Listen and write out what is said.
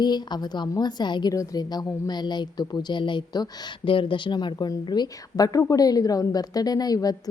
ಅವತ್ತು ಅಮಾವಾಸ್ಯೆ ಆಗಿರೋದ್ರಿಂದ ಹೋಮ ಎಲ್ಲ ಇತ್ತು, ಪೂಜೆ ಎಲ್ಲ ಇತ್ತು. ದೇವರ ದರ್ಶನ ಮಾಡ್ಕೊಂಡ್ವಿ. ಭಟ್ರು ಕೂಡ ಹೇಳಿದರು ಅವ್ನ ಬರ್ತಡೇನ ಇವತ್ತು.